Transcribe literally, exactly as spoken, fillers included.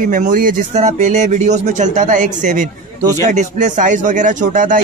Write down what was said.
Memory है, जिस तरह पहले वीडियोस में चलता था एक्स सेवन, तो उसका डिस्प्ले साइज वगैरह छोटा था।